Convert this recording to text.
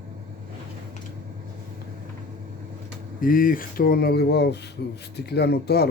І хто наливав в стекляну тару,